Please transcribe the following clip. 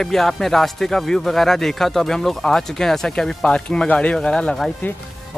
अभी आपने रास्ते का व्यू वगैरह देखा, तो अभी हम लोग आ चुके हैं। जैसा कि अभी पार्किंग में गाड़ी वगैरह लगाई थी।